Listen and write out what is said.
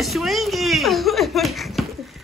Swingy.